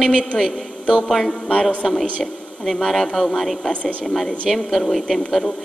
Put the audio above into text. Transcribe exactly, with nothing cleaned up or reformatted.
નિમિત્ત હોય તો પણ મારો સમય છે અને મારા ભાવ મારી પાસે છે, મારે જેમ કરવું હોય તેમ કરવું.